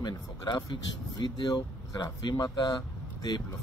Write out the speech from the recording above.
Με infographics, βίντεο, γραφήματα, table of